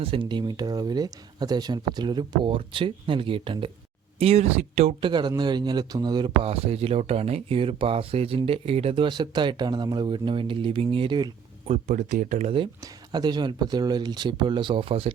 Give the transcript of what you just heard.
Centimetre അളവിൽ അത്യാവശ്യം വലുപ്പത്തിലൊരു porch നൽകിയിട്ടുണ്ട്. ഈ ഒരു സിറ്റ് ഔട്ട് കടന്നു കഴിഞ്ഞാൽ എത്തുന്നത് ഒരു പാസേജിലോട്ടാണ്. ഈ ഒരു പാസേജിന്റെ ഇടതുവശത്തായിട്ടാണ് നമ്മൾ വീടിന് വേണ്ടി ലിവിങ് ഏരിയ ഉൾപ്പെടുത്തിയിട്ടുള്ളത്. അത്യാവശ്യം വലുപ്പത്തിലുള്ള ഒരു ഷേപ്പുള്ള സോഫ സെറ്റ്.